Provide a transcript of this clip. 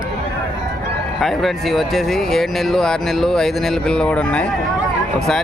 Hi friends, ఇవి వచ్చేసి 7 నెలలు, 6 నెలలు, 5 నెలల పిల్లలు కూడా ఉన్నాయి. ఒకసారి.